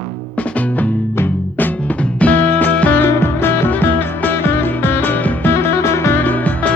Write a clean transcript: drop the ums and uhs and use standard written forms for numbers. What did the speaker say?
(no speech)